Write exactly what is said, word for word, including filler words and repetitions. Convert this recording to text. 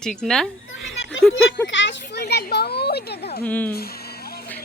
ঠিক না? কাশ ফুল দেখবো, ওই দেখো। হুম।